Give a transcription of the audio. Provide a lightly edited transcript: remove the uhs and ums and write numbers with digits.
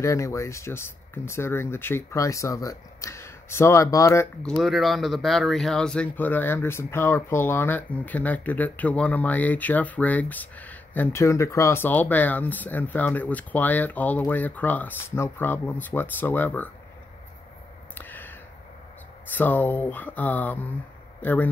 Anyways, just considering the cheap price of it. So I bought it, glued it onto the battery housing, put an Anderson Powerpole on it, and connected it to one of my HF rigs and tuned across all bands and found it was quiet all the way across. No problems whatsoever. So every